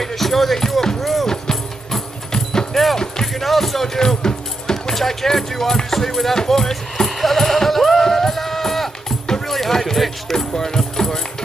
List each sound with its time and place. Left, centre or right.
0.0 s music: centre
0.6 s a sound: centre
1.2 s music: centre
2.7 s music: centre
3.4 s keys jangling: centre
4.2 s music: left
4.9 s speech: centre
6.3 s sheep: centre
9.5 s music: centre
10.3 s speech: centre